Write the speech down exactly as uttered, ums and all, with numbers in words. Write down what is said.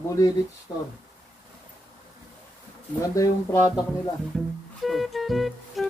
Bulilit Store. Maganda yung product nila. So,